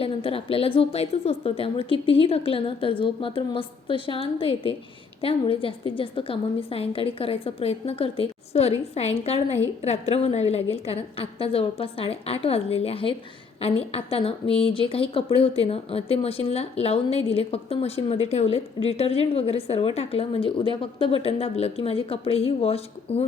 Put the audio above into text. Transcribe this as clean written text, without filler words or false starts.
नंतर आपल्याला झोपायचंच असतं, त्यामुळे कितीही थकलं ना तर झोप मात्र मस्त शांत येते. त्यामुळे जास्तीत जास्त कामं मी सायंकाळी करायचा प्रयत्न करते. सॉरी, सायंकाळ नाही, रात्र म्हणावी लागेल, कारण आत्ता जवळपास 8:30 वाजलेले आहेत. आणि आता ना मी जे काही कपडे होते ना ते मशीनला लावून नाही दिले, फक्त मशीनमध्ये ठेवलेत. डिटर्जंट वगैरे सर्व टाकलं, म्हणजे उद्या फक्त बटन दाबलं की माझे कपडेही वॉश होऊन.